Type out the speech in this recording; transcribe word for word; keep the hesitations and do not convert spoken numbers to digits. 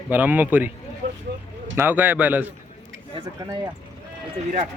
ब्रह्मपुरी. नाव काय आहे बैलाचं? याचं कन्हैया, याचं विराट.